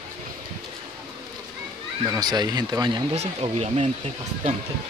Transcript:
Bueno, si hay gente bañándose, obviamente, bastante.